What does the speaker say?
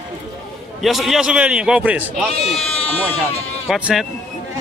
E essa ovelhinha, qual o preço? 400, a mojada. 400.